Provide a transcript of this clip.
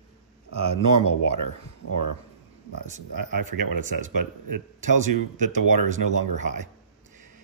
Normal water, or I forget what it says, but it tells you that the water is no longer high.